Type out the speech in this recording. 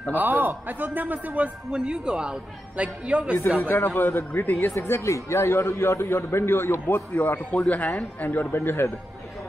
Namaste. Oh, I thought namaste was when you go out, like yoga stuff. It's kind of the greeting. Yes, exactly. Yeah, you have to bend your both. You have to fold your hand and you have to bend your head.